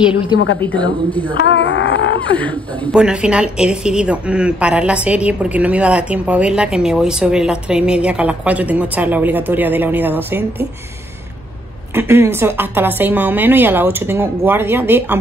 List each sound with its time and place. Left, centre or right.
0.6 s a woman's voice: centre
1.4 s a sound: left
2.3 s a woman's voice: centre
11.9 s a woman's voice: centre